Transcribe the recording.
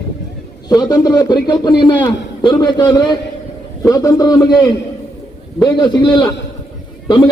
ಸ್ವಾತಂತ್ರ್ಯದ ಪರಿಕಲ್ಪನೆಯನ್ನ ತರಬೇಕಾದ್ರೆ ಸ್ವಾತಂತ್ರ್ಯ ನಮಗೆ ಬೇಗ ಸಿಗಲಿಲ್ಲ. ತಮಗೆ.